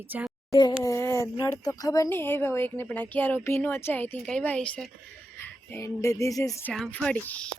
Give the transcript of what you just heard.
નળ તો ખબર નહીં આવ્યા હોય એકને, પણ આ ક્યારો ભીનો છે, I think આવ્યા હશે. And this is જામફળી.